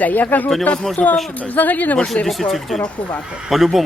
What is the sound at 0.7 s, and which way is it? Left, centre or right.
Speech, left.